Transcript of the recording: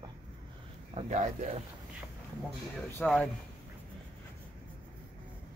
Our guide there. Come over to the other side.